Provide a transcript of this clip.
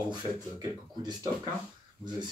Vous faites quelques coups d'estoc, hein. Vous